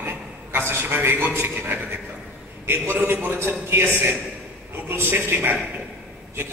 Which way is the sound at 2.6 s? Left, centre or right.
Right.